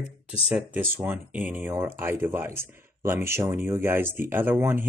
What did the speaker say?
To set this one in your iDevice. Let me show you guys the other one.